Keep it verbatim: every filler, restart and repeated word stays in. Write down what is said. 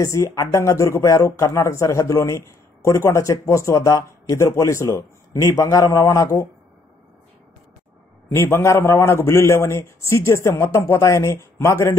చేసి అడ్డంగా దొరికిపోయారు Karnataka సరిహద్దులోని Kodikonda check post వద్ద ఇద్దరు పోలీసులు. నీ బంగారం రవాణాకు నీ బంగారం రవాణాకు బిల్లులు లేవని, సీజ్ చేస్తే మొత్తం పోతాయని, మాకు రెండు.